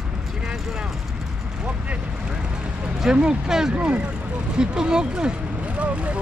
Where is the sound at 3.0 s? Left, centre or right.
Centre.